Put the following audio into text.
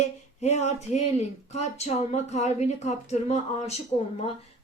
Heart Healing, kalp çalma, kalbini kaptırma, aşık olma.